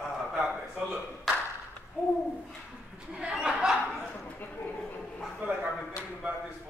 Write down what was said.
About that. So look. Woo. I feel like I've been thinking about this.